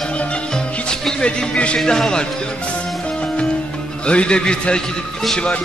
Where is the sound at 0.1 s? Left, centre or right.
Left.